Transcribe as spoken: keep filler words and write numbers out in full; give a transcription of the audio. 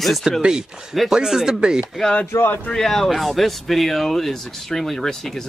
Places to be. Literally. Places to be. I gotta drive three hours. Now this video is extremely risky because